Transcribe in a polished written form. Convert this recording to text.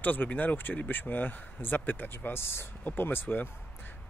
Podczas webinaru chcielibyśmy zapytać Was o pomysły.